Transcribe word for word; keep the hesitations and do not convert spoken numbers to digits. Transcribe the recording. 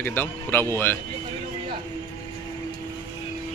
एकदम पूरा वो है।